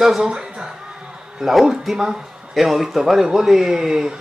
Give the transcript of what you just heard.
Caso, la última, hemos visto varios goles.